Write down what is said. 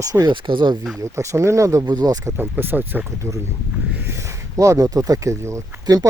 Що я сказав в відео. Так що не треба, будь ласка, там писати всяку дурню. Ладно, то таке діло. Тим.